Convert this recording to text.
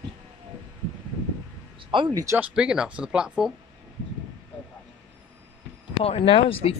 It's only just big enough for the platform. Parting now is the